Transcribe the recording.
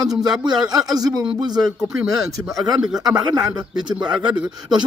Nzum za buya azibo mbuze copine me ntimba agande amagana bintimba agande. Donc.